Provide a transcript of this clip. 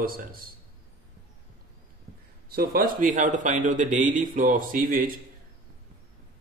Persons. So first we have to find out the daily flow of sewage.